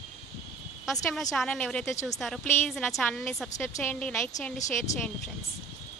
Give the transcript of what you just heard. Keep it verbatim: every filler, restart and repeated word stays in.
First time నా channel ఎవరైతే చూస్తారో ప్లీజ్ నా ఛానల్ని సబ్స్క్రైబ్ చేయండి, లైక్ చేయండి, షేర్ చేయండి ఫ్రెండ్స్.